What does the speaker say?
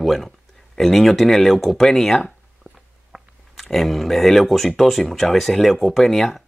Bueno, el niño tiene leucopenia, en vez de leucocitosis, muchas veces leucopenia.